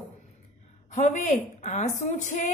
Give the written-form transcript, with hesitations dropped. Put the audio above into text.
હવે આ શું છે?